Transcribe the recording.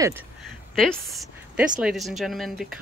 This, ladies and gentlemen,